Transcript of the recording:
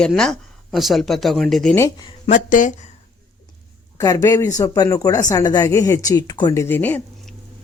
ಒಂದು ಸ್ವಲ್ಪ ತಗೊಂಡಿದ್ದೀನಿ. ಮತ್ತು ಕರ್ಬೇವಿನ ಸೊಪ್ಪನ್ನು ಕೂಡ ಸಣ್ಣದಾಗಿ ಹೆಚ್ಚಿ ಇಟ್ಕೊಂಡಿದ್ದೀನಿ.